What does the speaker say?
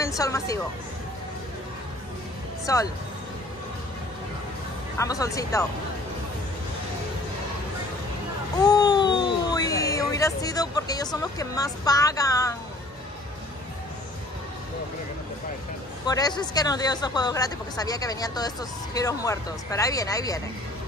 El sol masivo. Sol. Vamos, solcito. Uy, hubiera sido porque ellos son los que más pagan. Por eso es que nos dio estos juegos gratis, porque sabía que venían todos estos giros muertos. Pero ahí viene, ahí viene.